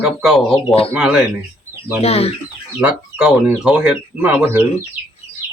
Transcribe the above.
กับเก้าเขาบอกมาเลยนี่บัดนี้ จ้ะ หลักเก้านี่เขาเฮ็ดมาบ่ถึง